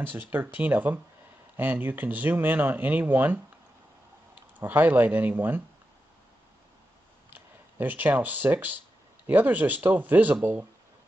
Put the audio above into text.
There's 13 of them, and you can zoom in on any one or highlight any one. There's channel 6. The others are still visible.